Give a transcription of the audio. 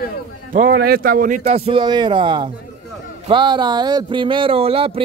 Por esta bonita sudadera. Para el primero, la primera.